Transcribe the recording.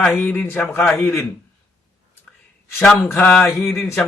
হিরিন শামখাহিরিন শামখাহিরিন।